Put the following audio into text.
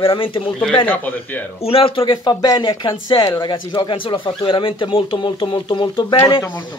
Veramente molto bene. Capo del Piero. Un altro che fa bene è Cancelo, ragazzi. João Cancelo ha fatto veramente molto molto molto molto bene. Molto, molto.